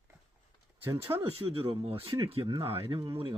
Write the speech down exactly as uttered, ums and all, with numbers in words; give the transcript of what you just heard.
전천후 슈즈로 뭐 신을 게 없나 이런 문의가.